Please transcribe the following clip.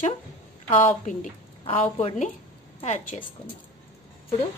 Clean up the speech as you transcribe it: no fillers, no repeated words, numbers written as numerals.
ఆవు పిండి, ఆవు పొడిని యాడ్ చేసుకుందాం. ఇప్పుడు.